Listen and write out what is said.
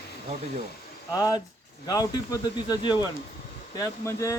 गावठी जेवण. आज गावठी पद्धतीचं जेवण, त्यात म्हणजे.